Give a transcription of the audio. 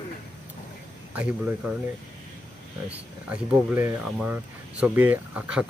আহিবলৈ কাৰণে, আহিব বুলি আমাৰ চবেই আশা।